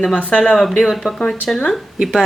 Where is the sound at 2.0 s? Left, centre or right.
Centre.